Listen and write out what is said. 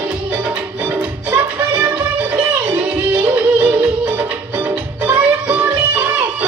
सपना बनके मेरी पलकों में है।